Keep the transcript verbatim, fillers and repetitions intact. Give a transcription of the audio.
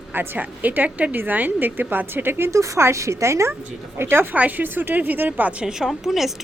আচ্ছা, এটা একটা ডিজাইন দেখতে পাচ্ছি, এটা কিন্তু ফার্সি, তাই না? জি, এটা এটা ফার্সি স্যুটের ভিতরে পাচ্ছেন, সম্পূর্ণ।